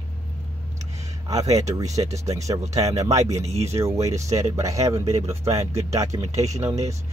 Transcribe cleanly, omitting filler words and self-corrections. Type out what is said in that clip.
I've had to reset this thing several times. There might be an easier way to set it, but I haven't been able to find good documentation on this.